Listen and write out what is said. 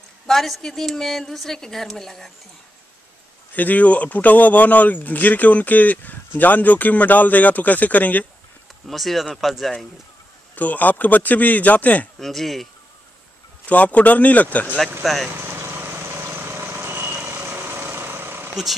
बारिश के दिन में दूसरे के घर में लगाते हैं। यदि वो टूटा हुआ भवन और गिर के उनके जान जोखिम में डाल देगा तो कैसे करेंगे? मुसीबत में फंस जाएंगे। तो आपके बच्चे भी जाते हैं? जी। तो आपको डर नहीं लगता? लगता है। कुछ।